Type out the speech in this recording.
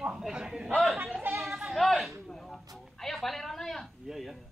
Ayo balik rono ya. Iya ya.